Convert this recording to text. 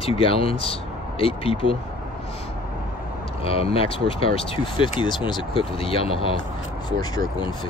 Gallons, 8 people. Max horsepower is 250. This one is equipped with a Yamaha 4-stroke 150.